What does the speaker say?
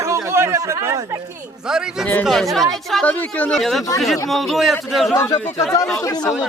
Зараз він скаже. Та Віки, не Ви покажіть молоду, я туди вже Вже показали тобі молоду.